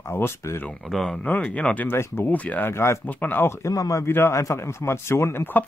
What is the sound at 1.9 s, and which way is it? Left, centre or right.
Speech, left.